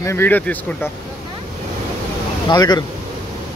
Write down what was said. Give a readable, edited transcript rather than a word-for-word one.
నేను వీడియో తీసుకుంటా, నా దగ్గర ఉంది.